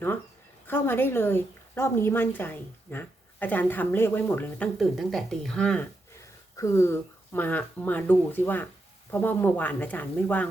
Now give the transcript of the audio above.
เนาะเข้ามาได้เลย รอบนี้มั่นใจนะ อาจารย์ทำเลขไว้หมดเลยตั้งตื่นตั้งแต่ตี 5คือมาดูซิว่า เพราะว่าเมื่อวานอาจารย์ไม่ว่าง